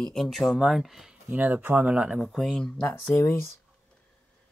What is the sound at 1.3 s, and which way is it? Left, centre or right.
Speech, centre.